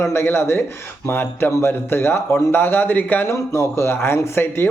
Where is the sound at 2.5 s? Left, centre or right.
Left.